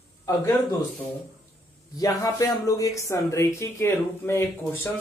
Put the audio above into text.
अगर दोस्तों यहाँ पे हम लोग एक संरेखी के रूप में एक क्वेश्चन